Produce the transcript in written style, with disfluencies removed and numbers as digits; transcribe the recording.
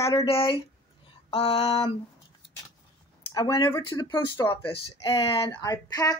Saturday, I went over to the post office and I packed.